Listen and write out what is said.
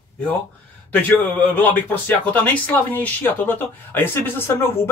Jo? Teď byla bych prostě jako ta nejslavnější a tohleto. A jestli by se se mnou vůbec